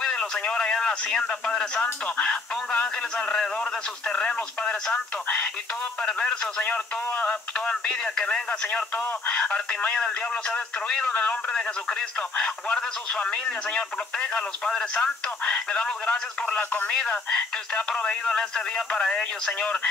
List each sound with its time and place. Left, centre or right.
0.0 s speech: centre